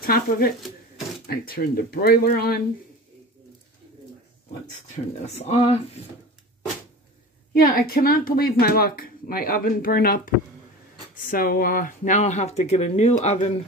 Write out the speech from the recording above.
Top of it. I turned the broiler on. Let's turn this off. Yeah, I cannot believe my luck. My oven burned up. So now I'll have to get a new oven.